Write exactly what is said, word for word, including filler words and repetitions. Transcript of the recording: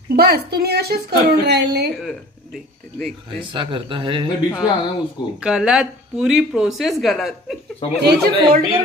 बस तुम्ही असेच करून राहिले. देखते देखते. ऐसा करता है. मैं बीच में आना उसको. गलत, पूरी प्रोसेस गलत. समझ. त्याचे फोल्ड.